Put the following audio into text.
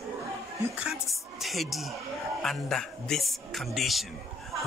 You can't study under this condition.